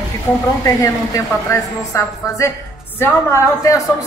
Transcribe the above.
Que comprou um terreno um tempo atrás e não sabe o que fazer, Seu Amaral tem a solução.